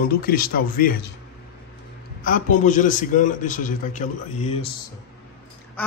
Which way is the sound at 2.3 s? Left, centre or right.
Left.